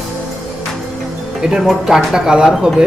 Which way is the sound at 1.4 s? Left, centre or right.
Centre.